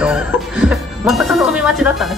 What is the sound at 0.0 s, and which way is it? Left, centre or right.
Music, centre.